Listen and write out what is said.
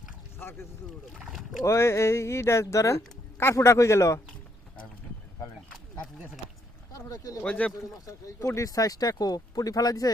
ওই এইটা ধরেন, কার্পুটা কই গেল? ওই যে পুডির সাইজটা কো, পুডি ফেলা দিছে।